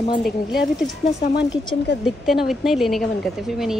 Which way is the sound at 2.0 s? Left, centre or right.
Centre.